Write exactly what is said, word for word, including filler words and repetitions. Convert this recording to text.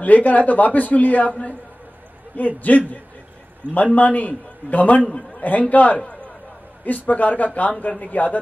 लेकर आए तो वापस क्यों लिए आपने? ये जिद, मनमानी, घमंड, अहंकार, इस प्रकार का काम करने की आदत।